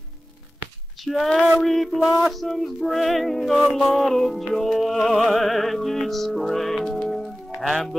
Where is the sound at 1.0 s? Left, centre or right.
Centre.